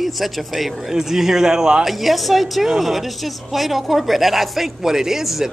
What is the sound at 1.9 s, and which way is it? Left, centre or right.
A man's voice, centre.